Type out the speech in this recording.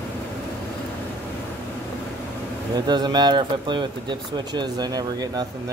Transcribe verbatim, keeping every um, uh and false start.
It doesn't matter if I play with the dip switches, I never get nothing there.